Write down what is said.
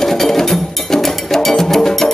(no speech)